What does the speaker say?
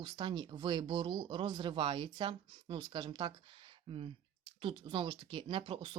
У стані вибору розривається, ну, скажімо так, тут, знову ж таки, не про особисту.